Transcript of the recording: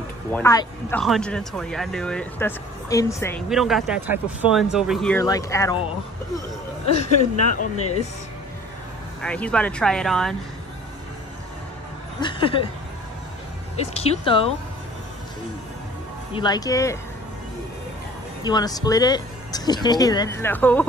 120. I knew it. That's insane. We don't got that type of funds over here, like, at all. Not on this. All right, he's about to try it on. It's cute though. You like it? You want to split it? No. No.